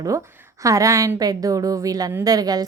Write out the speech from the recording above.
హర and పెద్దోడు వీళ్ళందరూ కలిసి.